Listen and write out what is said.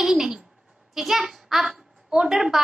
ही नहीं, ठीक है। आप ऑर्डर।